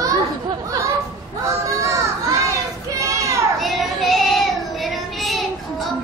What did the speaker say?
Oh no, I am scared. Little pig, little pig.